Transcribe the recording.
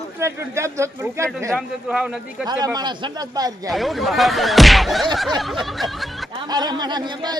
ઉપલેટું જામજોધપુર ઉપલેટું જામજોધપુર હાવ નજીક જ છે બાપા. સારા માણસ સંડાસ બહાર જાય. સારા માણસ બહાર.